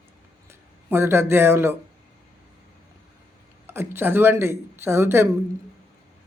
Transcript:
మొదటి అధ్యాయంలో. అది చదవండి. చదివితే.